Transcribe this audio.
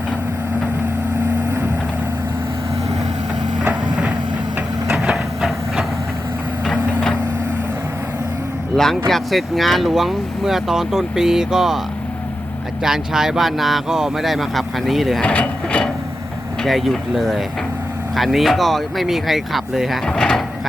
หลังจากเสร็จงานหลวงเมื่อตอนต้นปีก็ อาจารย์ชายบ้านนาก็ไม่ได้มาขับคันนี้เลยฮะ ได้หยุดเลย คันนี้ก็ไม่มีใครขับเลยฮะ